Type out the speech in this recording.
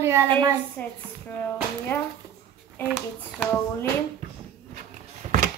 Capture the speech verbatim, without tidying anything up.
ესეც როულია, ეგეც როული.